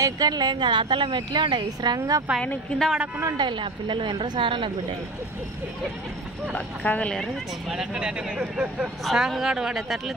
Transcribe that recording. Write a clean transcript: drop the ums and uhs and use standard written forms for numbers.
ఎక్కడ లేం కదా, అతల మెట్లే ఉంటాయి ఇసరంగా పైన కింద పడకుండా ఉంటాయి ఆ పిల్లలు. ఎన్నో సారాల బిడ్డలు పక్కాగా లేరు. సాగుగాడు పడేటట్లు.